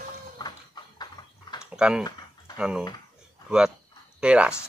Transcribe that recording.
Kan anu buat teras.